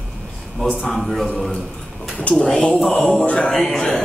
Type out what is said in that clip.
Most time girls go to a whole group chat.